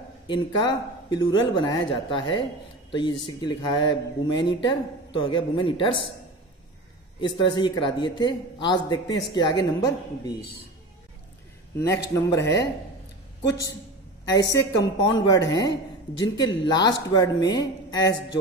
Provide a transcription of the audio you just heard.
इनका प्लूरल बनाया जाता है। तो ये जैसे कि लिखा है वुमेन ईटर, तो हो गया वुमेन ईटर्स। इस तरह से ये करा दिए थे। आज देखते हैं इसके आगे number 20। Next number है, कुछ ऐसे कंपाउंड वर्ड हैं जिनके लास्ट वर्ड में एस।